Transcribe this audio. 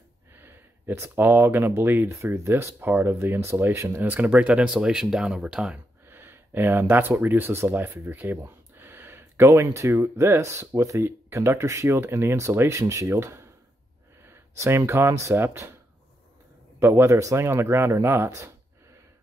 It's all going to bleed through this part of the insulation, and it's going to break that insulation down over time. And that's what reduces the life of your cable. Going to this with the conductor shield and the insulation shield, same concept, but whether it's laying on the ground or not,